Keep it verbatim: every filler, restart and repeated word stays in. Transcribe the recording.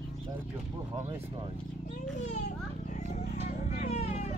در جفو همه اسماعیل.